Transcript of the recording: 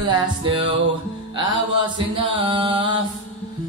As though I was enough.